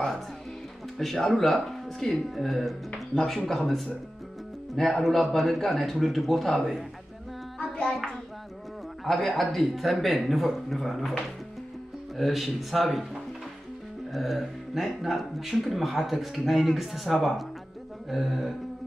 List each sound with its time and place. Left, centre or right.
0.9 s speech: centre
7.5 s hands: centre
9.0 s speech: centre
12.2 s speech: centre